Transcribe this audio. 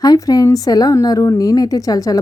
Hi friends, ఎలా ఉన్నారు? నేనైతే చాలా చాలా